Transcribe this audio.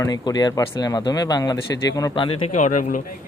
Courier পার্সেলের মাধ্যমে বাংলাদেশের যে কোনো প্রান্তে থেকে অর্ডারগুলো।